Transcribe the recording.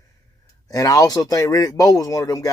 And I also think Riddick Bowe was one of them guys.